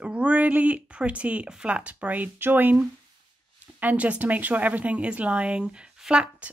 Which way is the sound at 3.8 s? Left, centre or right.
Right.